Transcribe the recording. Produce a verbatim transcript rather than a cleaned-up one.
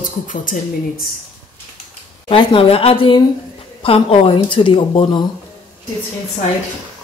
Cook for ten minutes. Right now we are adding palm oil into the ogbono. It's inside.